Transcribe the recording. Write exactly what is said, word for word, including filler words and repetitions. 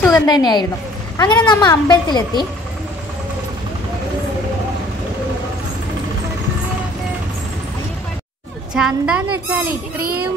സുഖം തന്നെയായിരുന്നു. അങ്ങനെ നമ്മ അമ്പലത്തിലെത്തി. ചന്ത എന്ന് വെച്ചാൽ ഇത്രയും.